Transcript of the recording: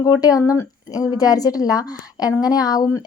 മുൻകൂട്ടി ഒന്നും വിചാരിച്ചിട്ടില്ല എങ്ങനെയാവും.